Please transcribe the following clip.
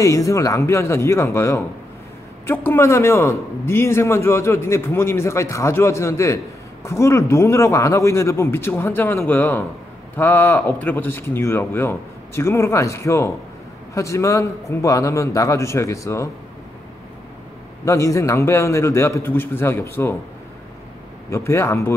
인생을 낭비하는지 난 이해가 안 가요. 조금만 하면 네 인생만 좋아져, 니네 부모님 인생까지 다 좋아지는데 그거를 노느라고 안 하고 있는 애들 보면 미치고 환장하는 거야. 다 엎드려 뻗쳐 시킨 이유라고요. 지금은 그런 거 안 시켜. 하지만 공부 안 하면 나가주셔야겠어. 난 인생 낭비하는 애를 내 앞에 두고 싶은 생각이 없어. 옆에 안 보여.